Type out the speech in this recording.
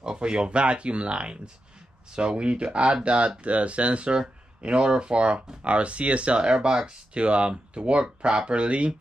Or for your vacuum lines. So we need to add that sensor in order for our CSL airbox to work properly.